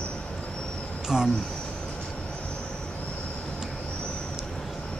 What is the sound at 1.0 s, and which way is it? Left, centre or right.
Speech, centre.